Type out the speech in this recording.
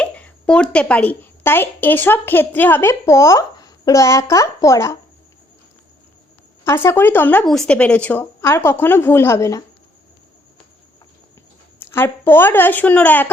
পড়তে পারি। তাই এসব ক্ষেত্রে হবে প রয়াকা পড়া। আশা করি তোমরা বুঝতে পেরেছো, আর কখনো ভুল হবে না। আর প রয় শূন্য রয়াকা।